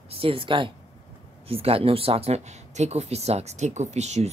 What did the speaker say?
See this guy? He's got no socks on. Take off your socks. Take off your shoes.